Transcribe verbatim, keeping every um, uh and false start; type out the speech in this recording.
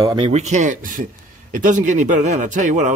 I mean, we can't, it doesn't get any better than that. I tell you what, I